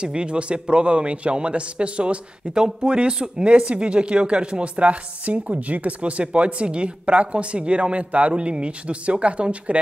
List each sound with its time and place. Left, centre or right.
0.0 s speech: right